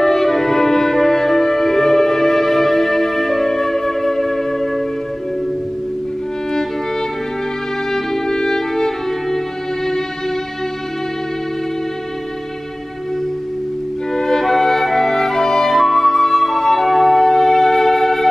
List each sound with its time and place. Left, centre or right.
0.0 s music: centre
7.9 s music: centre
14.1 s music: centre